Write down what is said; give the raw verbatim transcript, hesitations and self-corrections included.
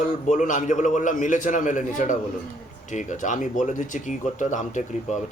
বলুন, আমি যেগুলো বললাম মিলেছে না মেলেনি সেটা বলুন। ঠিক আছে, আমি বলে দিচ্ছি কী করতে হবে, ধাম থেকে কৃপা হবে।